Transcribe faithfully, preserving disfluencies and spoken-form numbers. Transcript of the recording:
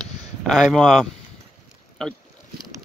I'm uh,